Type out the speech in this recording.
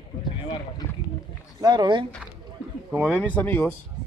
Claro, ven. Como ven mis amigos.